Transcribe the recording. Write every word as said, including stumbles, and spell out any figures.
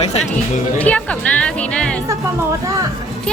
ไม่ใส่ถุงมือด้วย เทียบกับหน้าสิแน่ สับปะรดอ่ะ